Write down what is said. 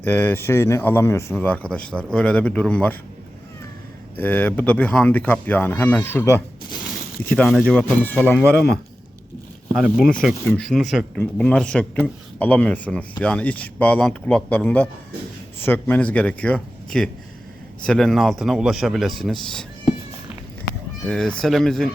şeyini alamıyorsunuz arkadaşlar. Öyle de bir durum var. Bu da bir handikap yani. Hemen şurada iki tane cıvatamız falan var ama hani bunu söktüm, şunu söktüm, bunları söktüm, alamıyorsunuz. Yani iç bağlantı kulaklarında sökmeniz gerekiyor ki selenin altına ulaşabilirsiniz. Selemizin